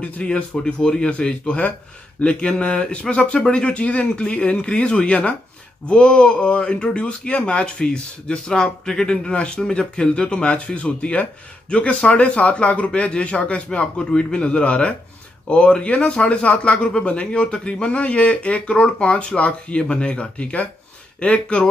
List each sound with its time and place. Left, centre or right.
0.0 s speech: left
10.4 s speech: left